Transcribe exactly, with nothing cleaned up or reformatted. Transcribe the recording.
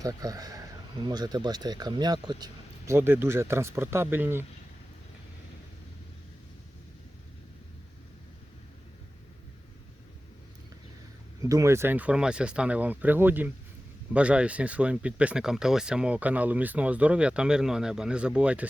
Така, можете бачити, яка м'якоть. Плоди дуже транспортабельні. Думаю, ця інформація стане вам в пригоді. Бажаю всім своїм підписникам та гостям мого каналу міцного здоров'я та мирного неба. Не забувайте.